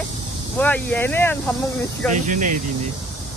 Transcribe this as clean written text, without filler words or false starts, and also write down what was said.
뭐야, 이 애매한 밥 먹는 시간. Déjeuner et dîner.